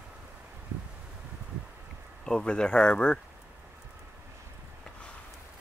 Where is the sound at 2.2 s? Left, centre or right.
Centre.